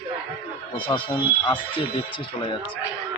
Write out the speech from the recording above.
প্রশাসন আসছে, দেখছে, চলে যাচ্ছে।